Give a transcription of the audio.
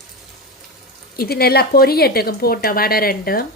இது நல்லா பொரியட்டுக்கும் போட்ட வடை ரெண்டும்.